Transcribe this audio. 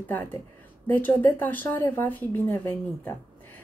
Deci o detașare va fi binevenită.